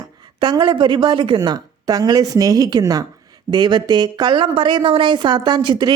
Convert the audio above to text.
തങ്ങളെ പരിപാലിക്കുന്ന, തങ്ങളെ സ്നേഹിക്കുന്ന ദൈവത്തെ കള്ളം പറയുന്നവനായി സാത്താൻ.